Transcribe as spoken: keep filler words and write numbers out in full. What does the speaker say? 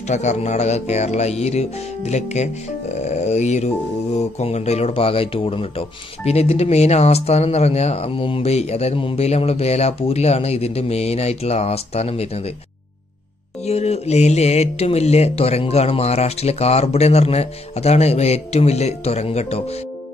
കർണാടക, കേരള ഈ ഒരു ഇതിലൊക്കെ ഈ ഒരു കൊങ്കൺ റെയിൽവേയുടെ ഭാഗമായിട്ട് ഓടുന്നു കേട്ടോ. പിന്നെ ഇതിന്റെ മെയിൻ ആസ്ഥാനം എന്ന് പറഞ്ഞാൽ മുംബൈ, അതായത് മുംബൈയിൽ നമ്മൾ ബേലാപൂരിലാണ് ഇതിന്റെ മെയിനായിട്ടുള്ള ആസ്ഥാനം വരുന്നത്. ഈ ഒരു ലൈനിലെ ഏറ്റവും വലിയ തുരങ്കമാണ് മഹാരാഷ്ട്രയിലെ കാർബുഡ എന്ന് പറഞ്ഞ, അതാണ് ഏറ്റവും വലിയ തുരങ്കം കേട്ടോ.